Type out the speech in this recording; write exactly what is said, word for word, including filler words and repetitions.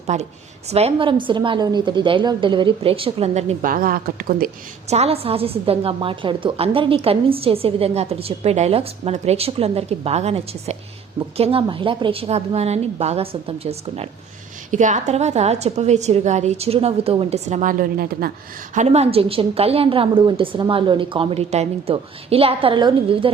చెప్పాలి. స్వయంవరం సినిమాలోని ఇతడి డైలాగ్ డెలివరీ ప్రేక్షకులందరినీ బాగా ఆకట్టుకుంది. చాలా సహజసిద్ధంగా మాట్లాడుతూ అందరినీ కన్విన్స్ చేసే విధంగా అతడు చెప్పే డైలాగ్స్ మన ప్రేక్షకులందరికీ బాగా నచ్చేశాయి. ముఖ్యంగా మహిళా ప్రేక్షక అభిమానాన్ని బాగా సొంతం చేసుకున్నాడు. ఇక ఆ తర్వాత చెప్పవే చిరుగాలి, చిరునవ్వుతో వంటి సినిమాల్లోని నటన, హనుమాన్ జంక్షన్, కళ్యాణ్ రాముడు వంటి సినిమాల్లోని కామెడీ టైమింగ్తో ఇలా తనలోని వివిధ.